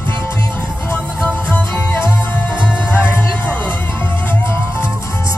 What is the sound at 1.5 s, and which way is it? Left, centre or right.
Music, right.